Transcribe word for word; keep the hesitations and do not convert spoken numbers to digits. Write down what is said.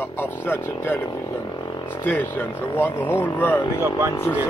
Of such a television station. So want the whole world to